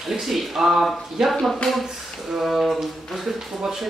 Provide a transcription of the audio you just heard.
Алексей, а як наконт вось гэтых тлумачэнняў?